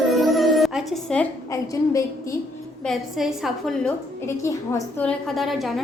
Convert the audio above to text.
আচ্ছা স্যার, একজন ব্যক্তি ব্যবসায়ী সাফল্য এটা কি হস্তরেখা দ্বারা জানা?